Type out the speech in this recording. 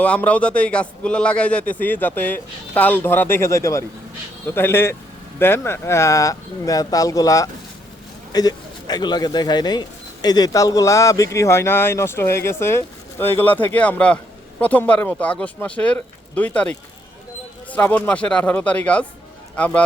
তো আমরাও যাতে এই গাছগুলো লাগাই যাইতেছি, যাতে তাল ধরা দেখে যাইতে পারি। তো তাইলে দেন তালগুলা, এই যে এগুলাকে দেখাই নেই, এই যে তালগুলা বিক্রি হয় নাই, নষ্ট হয়ে গেছে। তো এগুলা থেকে আমরা প্রথমবারের মতো আগস্ট মাসের 2 তারিখ, শ্রাবণ মাসের 18 তারিখ আজ আমরা।